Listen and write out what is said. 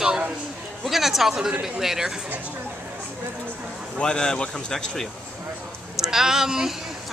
So we're gonna talk a little bit later. What comes next for you?